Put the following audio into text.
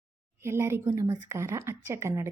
ಎಲ್ಲರಿಗೂ ನಮಸ್ಕಾರ. ಅಚ್ಚ ಕನ್ನಡ.